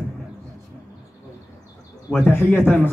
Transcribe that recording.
وتحية.